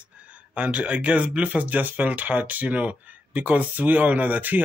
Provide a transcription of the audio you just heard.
And I guess Blueface just felt hurt, you know, because we all know that he